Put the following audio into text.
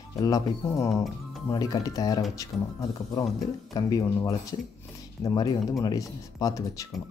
எல்லா பைப்பும் முன்னாடி கட்டி தயாராக வச்சுக்கணும். அதுக்கப்புறம் வந்து கம்பி ஒன்று வளைச்சி இந்த மாதிரி வந்து முன்னாடி பார்த்து வச்சுக்கணும்.